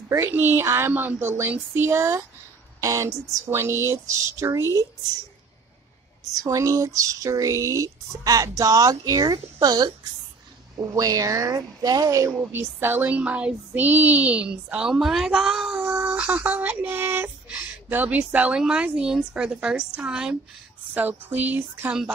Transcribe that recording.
Brittany. I'm on Valencia and 20th Street. 20th Street at Dogeared Books, where they will be selling my zines. Oh my goodness. They'll be selling my zines for the first time. So please come by.